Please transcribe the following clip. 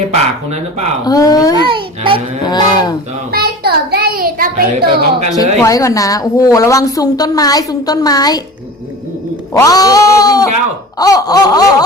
ปากคนนั้นหรือเปล่า เอ้ย ไป อ่า ถูกต้อง ไปตบได้เลยตาไป ไป ตบ พร้อมกันเลย checkpoint ก่อนนะ โอ้โห ระวังซุงต้นไม้ ซุงต้นไม้ อู้อู้อู้อู้ โอ้ วิ่งยาว โอ้โอ้โอ้